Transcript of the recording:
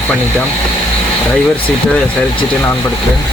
பண்ணிட்டேன். டிரைவர் சீட்டை சரிச்சிட்டு நான் படுக்கிறேன்.